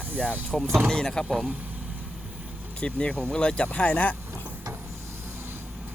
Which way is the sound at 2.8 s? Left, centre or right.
Centre.